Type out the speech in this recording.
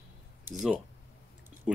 So.